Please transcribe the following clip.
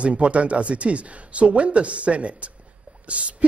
Important as it is. So when the Senate speaks